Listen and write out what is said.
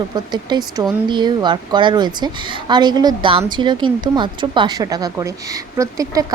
প্রত্যেকটাই স্টোন দিয়ে ওয়ার্ক করা রয়েছে। আর এগুলোর দাম ছিল কিন্তু মাত্র 500 টাকা করে। প্রত্যেকটা।